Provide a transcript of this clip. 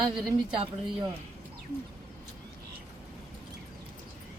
விரும்பி சாப்பிட்றியோ?